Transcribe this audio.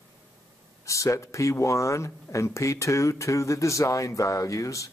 Set P1 and P2 to the design values.